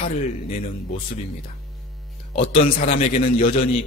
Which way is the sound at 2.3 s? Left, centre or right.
Left.